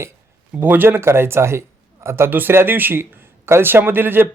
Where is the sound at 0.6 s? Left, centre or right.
Right.